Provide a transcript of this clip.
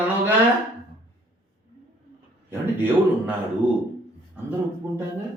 అనవుగా. ఏమంటే దేవుడు ఉన్నాడు అందరూ ఒప్పుకుంటాగా.